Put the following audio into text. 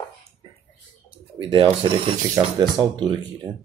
O ideal seria que ele ficasse dessa altura aqui, né?